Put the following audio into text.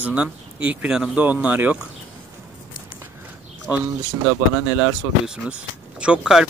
Azından ilk planımda onlar yok. Onun dışında bana neler soruyorsunuz? Çok kalp.